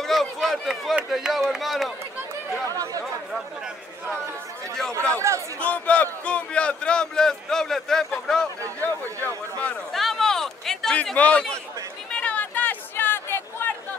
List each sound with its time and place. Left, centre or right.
0.0 s run: centre
1.1 s speech: centre
2.7 s speech: right
5.1 s speech: right
5.6 s speech: centre
8.8 s speech: left
9.9 s a sound: centre
11.1 s speech: centre
12.1 s a sound: centre